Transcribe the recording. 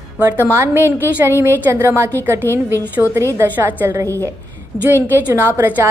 वर्तमान में इनकी शनि में चंद्रमा की कठिन विंशोत्तरी दशा चल रही है, जो इनके चुनाव प्रचार